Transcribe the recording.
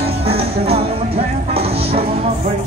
You can hide my tan, shovel my face.